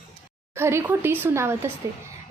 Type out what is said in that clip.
खरी खोटी सुनावत असते.